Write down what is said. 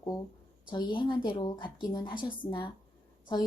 저희 행한 대로 갚기는 하셨으나 저희.